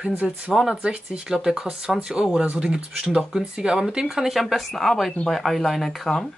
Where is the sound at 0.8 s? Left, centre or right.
Right.